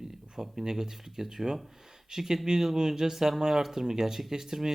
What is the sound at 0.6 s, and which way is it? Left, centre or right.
Speech, centre.